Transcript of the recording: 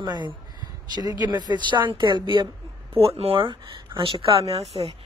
Mind. She did give me for Chantel babe Portmore, and she called me and say,